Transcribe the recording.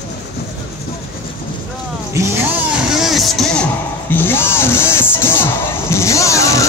Яресько! Яресько!